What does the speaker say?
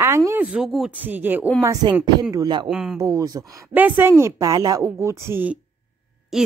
Angizukuthi-ke uma sengiphendula umbuzo bese ngibhala ukuthi.